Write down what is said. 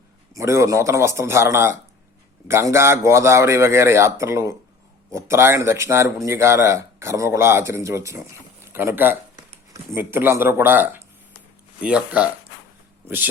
మరియు నూతన వస్త్రధారణ, గంగా గోదావరి వగైరా యాత్రలు, ఉత్తరాయణ దక్షిణాయన పుణ్యకార కర్మ కూడా ఆచరించవచ్చును. కనుక మిత్రులందరూ కూడా ఈ యొక్క విషయం.